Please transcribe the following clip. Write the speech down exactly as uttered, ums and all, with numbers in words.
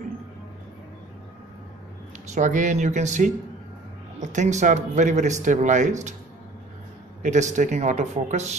So again you can see things are very very stabilized. It is taking autofocus.